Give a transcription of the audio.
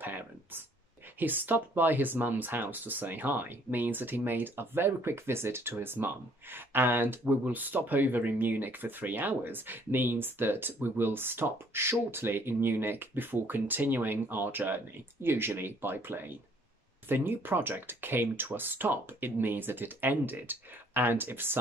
Parents. He stopped by his mum's house to say hi means that he made a very quick visit to his mum. And we will stop over in Munich for 3 hours means that we will stop shortly in Munich before continuing our journey, usually by plane. If the new project came to a stop, it means that it ended. And if